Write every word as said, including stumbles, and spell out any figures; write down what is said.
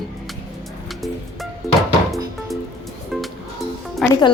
आणि.